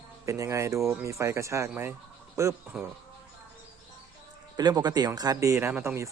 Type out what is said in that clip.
เป็นยังไงดูมีไฟกระชากไหมปึ๊บโห เป็นเรื่องปกติของ class D นะ มันต้องมี